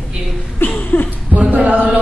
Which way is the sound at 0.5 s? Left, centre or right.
Left.